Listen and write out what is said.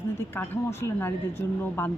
রাজনৈতিক কাঠামো আসলে নারীদের জন্য।